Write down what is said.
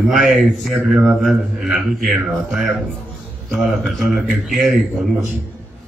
Mae siempre va a estar en la lucha y en la batalla con todas las personas que él quiere y conoce.